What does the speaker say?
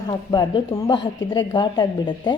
ಹಾಕಬಾರ್ದು, ತುಂಬ ಹಾಕಿದರೆ ಘಾಟಾಗಿಬಿಡುತ್ತೆ.